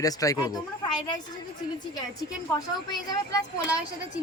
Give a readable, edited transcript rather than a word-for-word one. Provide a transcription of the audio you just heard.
Rice try করবো। তোমরা fried রাইসের সাথে chilli chicken, chicken কষাও পেয়ে যাবে, প্লাস পোলাওয়ের সাথে।